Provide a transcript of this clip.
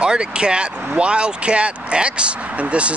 Arctic Cat Wildcat X, and this is